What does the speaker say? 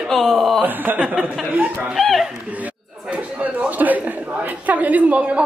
Oh. Ich kann mich an diesem Morgen überhaupt